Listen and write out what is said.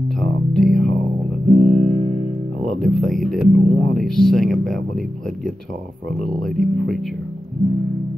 Tom T. Hall, and I loved everything he did, but one he sang about when he played guitar for a little lady preacher.